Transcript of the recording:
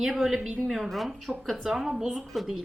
Niye böyle bilmiyorum. Çok katı ama bozuk da değil.